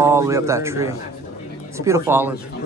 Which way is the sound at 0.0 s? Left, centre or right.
Centre.